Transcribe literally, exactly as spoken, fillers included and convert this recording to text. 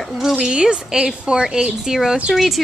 Louise, A four eight zero three two.